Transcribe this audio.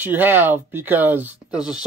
You have, because there's a